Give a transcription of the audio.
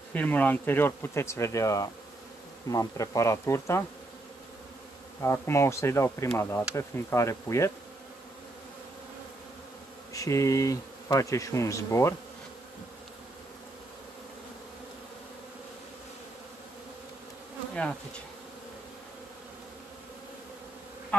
Filmul anterior puteți vedea cum am preparat turta. Acum o să-i dau prima dată, fiindcă are puiet. Și face și un zbor. Iată ce.